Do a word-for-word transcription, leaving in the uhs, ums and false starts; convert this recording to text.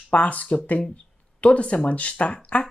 Espaço que eu tenho toda semana de estar aqui.